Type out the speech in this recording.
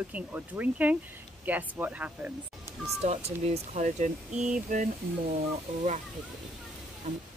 Or drinking, guess what happens? You start to lose collagen even more rapidly. And